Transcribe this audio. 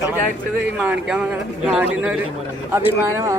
വിചാരിച്ചത് ഈ മാണിക്യമംഗലം നാടിനൊരു അഭിമാനമാണ്.